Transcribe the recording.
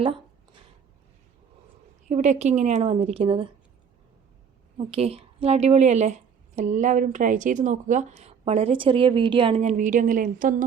ഇവിടെയൊക്കെ ഇങ്ങനെയാണ് വന്നിരിക്കുന്നത്. ഓക്കെ, നല്ല അടിപൊളിയല്ലേ? എല്ലാവരും ട്രൈ ചെയ്ത് നോക്കുക. വളരെ ചെറിയ വീഡിയോ ആണ്. ഞാൻ വീഡിയോ അങ്ങനെ ലെങ്ത്തൊന്നും.